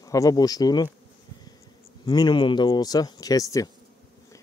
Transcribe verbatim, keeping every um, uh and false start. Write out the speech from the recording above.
Hava boşluğunu minimumda olsa kesti.